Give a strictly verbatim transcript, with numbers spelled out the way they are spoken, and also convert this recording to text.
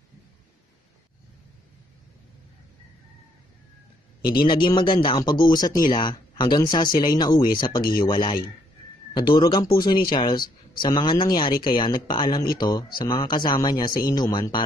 Hindi naging maganda ang pag-uusap nila hanggang sa sila'y nauwi sa paghihiwalay. Nadurog ang puso ni Charles sa mga nangyari kaya nagpaalam ito sa mga kasama niya sa inuman para.